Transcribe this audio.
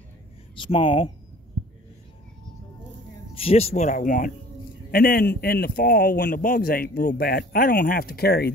Small. Just what I want. And then in the fall, when the bugs ain't real bad, I don't have to carry